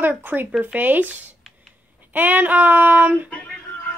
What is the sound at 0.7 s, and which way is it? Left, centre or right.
Speech, right.